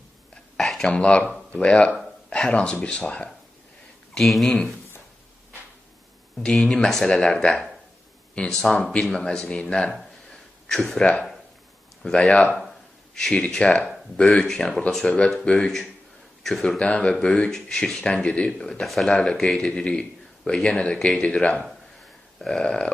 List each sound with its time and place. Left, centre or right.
0.6 s a sound: centre
0.8 s speech: centre
4.1 s speech: centre
6.4 s speech: centre
8.8 s speech: centre
11.0 s speech: centre
12.5 s a sound: centre
13.5 s speech: centre
15.1 s speech: centre
19.6 s speech: centre